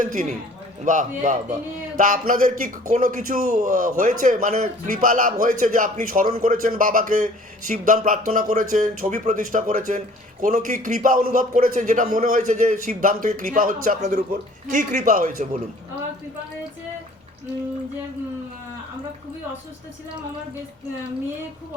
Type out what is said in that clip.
তিনি। বাহ বাহ বাহ। তা আপনাদের কি কোনো কিছু হয়েছে, মানে কৃপা লাভ হয়েছে যে আপনি স্মরণ করেছেন বাবাকে, শিবধাম প্রার্থনা করেছেন, ছবি প্রতিষ্ঠা করেছেন, কোনো কি কৃপা অনুভব করেছেন যেটা মনে হয়েছে যে শিবধাম থেকে কৃপা হচ্ছে আপনাদের উপর? কি কৃপা হয়েছে বলুন। আমার কৃপা হয়েছে যে আমরা খুবই অসুস্থ ছিলাম, আমার বেশ মেয়ে খুব।